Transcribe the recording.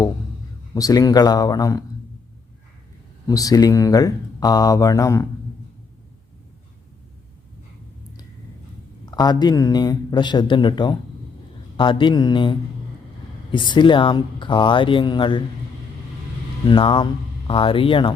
മുസ്ലിങ്ങളാവണം, മുസ്ലിങ്ങൾ ആവണം. അതിന് ഇവിടെ ശ്രദ്ധ ഉണ്ട് കേട്ടോ. അതിന് ഇസ്ലാം കാര്യങ്ങൾ നാം അറിയണം.